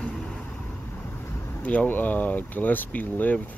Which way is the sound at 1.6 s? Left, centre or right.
Left.